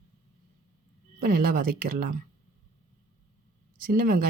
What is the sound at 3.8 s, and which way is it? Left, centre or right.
Speech, right.